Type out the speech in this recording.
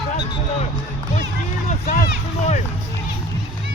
За спиною. Постійно за спиною.